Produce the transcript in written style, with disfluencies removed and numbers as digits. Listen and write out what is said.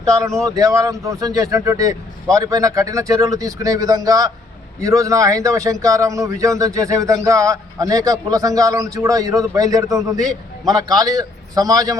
చట్టాలను, దేవాలయం ధ్వంసం చేసినటువంటి వారిపైన కఠిన చర్యలు తీసుకునే విధంగా ఈ రోజున హైందవ శంఖారావంను విజయవంతం చేసే విధంగా అనేక కుల సంఘాల నుంచి కూడా ఈరోజు బయలుదేరుతుంది. మన ఖాళీ సమాజం.